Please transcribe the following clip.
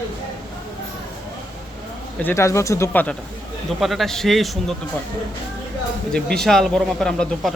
এই যেটা আসবে হচ্ছে দোপাট্টাটা, দোপাট্টাটা সেই সুন্দর দোপাট্টা, এই যে বিশাল বড় মাপের আমরা দোপাট্টা।